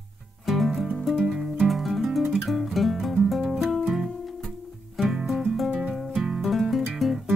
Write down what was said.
(no speech)